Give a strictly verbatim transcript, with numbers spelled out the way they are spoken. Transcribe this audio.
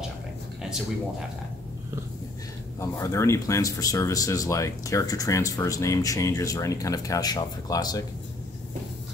Jumping. And so we won't have that. Um, are there any plans for services like character transfers, name changes, or any kind of cash shop for Classic?